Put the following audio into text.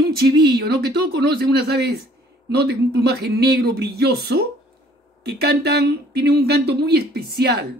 Un chivillo, ¿no? Que todos conocen, unas aves, ¿no? De un plumaje negro brilloso, que cantan, tienen un canto muy especial.